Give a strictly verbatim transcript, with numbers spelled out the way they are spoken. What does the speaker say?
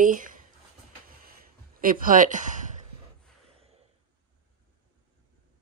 They put